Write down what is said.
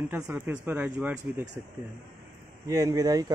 Ventral surface पर rhizoids भी देख सकते हैं। ये एनवीराई का।